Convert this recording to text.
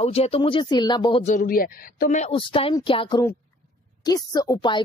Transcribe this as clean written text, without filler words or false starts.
है तो मुझे सिलना बहुत जरूरी है, तो मैं उस टाइम क्या करूं, किस उपाय।